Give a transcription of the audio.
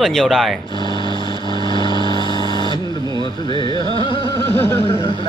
Là nhiều đài.